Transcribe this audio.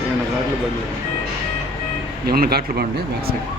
ఏమన్నా ఘాట్లు బండి? ఏమన్నా ఘాట్లు బండి బ్యాక్ సైడ్.